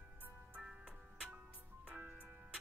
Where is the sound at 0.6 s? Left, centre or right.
Centre.